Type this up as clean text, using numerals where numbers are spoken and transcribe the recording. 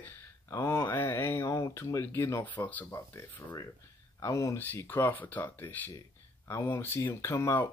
I ain't on too much getting no fucks about that, for real. I want to see Crawford talk that shit. I want to see him come out.